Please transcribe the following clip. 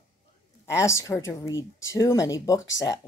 ask her to read too many books at